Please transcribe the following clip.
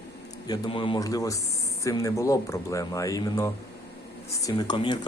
Я думаю, можливо, з цим не було б проблем, а іменно з цими комірками.